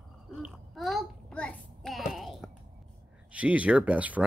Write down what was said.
Oh, birthday. She's your best friend.